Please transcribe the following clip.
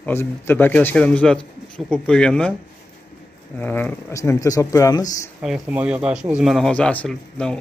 Hozir bitta baklashkada muzlatib suv qo'yib qo'yganman. Shundan bitta solib qo'yamiz. Har ehtimolga qarshi o'zi mana hozir asrdan.